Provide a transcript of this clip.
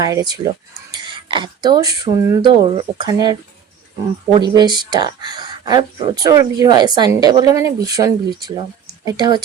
বাইরে ছিল। এত সুন্দর ওখানের পরিবেশটা, আর প্রচুর ভিড় হয় সানডে বলে, মানে ভীষণ ভিড় ছিল। এটা হচ্ছে।